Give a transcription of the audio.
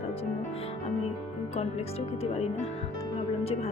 তার জন্য আমি কর্নফ্লেক্সটাও খেতে পারি না। তো ভাবলাম যে ভাত।